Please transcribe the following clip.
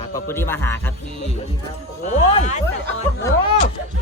ขอบคุณที่มาหาครับพี่ โอ้ย โอ้